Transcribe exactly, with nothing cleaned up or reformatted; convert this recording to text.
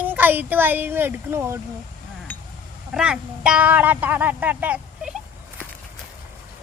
കൈയിട്ട് വാരി എടുക്കണു, ഓടുന്നു. റൺ. ടാടാ ടാടാ ടാ.